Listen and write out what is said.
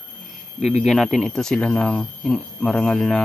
Bibigyan natin ito sila ng marangal na.